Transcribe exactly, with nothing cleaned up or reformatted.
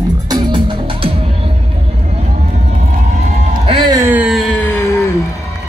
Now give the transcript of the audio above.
Hey.